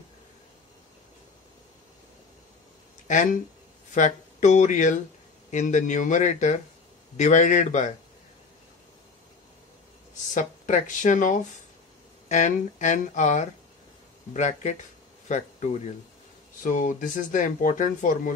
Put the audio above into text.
N factorial in the numerator divided by subtraction of n and r bracket factorial. So this is the important formula.